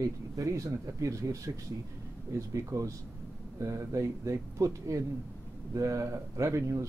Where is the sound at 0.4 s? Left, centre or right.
Right.